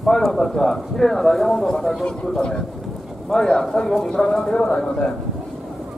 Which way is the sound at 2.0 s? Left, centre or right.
Centre.